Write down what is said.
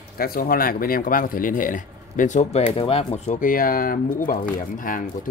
Các số hotline của bên em các bác có thể liên hệ này. Bên shop về cho các bác một số cái mũ bảo hiểm hàng của.